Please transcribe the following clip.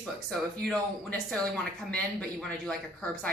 So if you don't necessarily want to come in, but you want to do like a curbside